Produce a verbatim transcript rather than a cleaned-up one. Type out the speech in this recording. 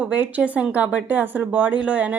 Wait చేసాం కాబట్టి అసలు బాడీలో ఎనర్జీ.